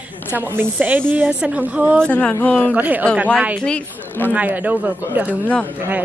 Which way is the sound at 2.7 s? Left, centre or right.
Centre.